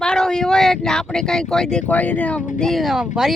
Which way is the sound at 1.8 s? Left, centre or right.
Left.